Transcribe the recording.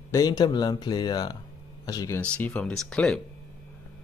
The Inter Milan player, as you can see from this clip.